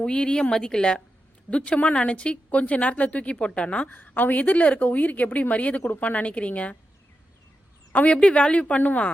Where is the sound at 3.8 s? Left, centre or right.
Left.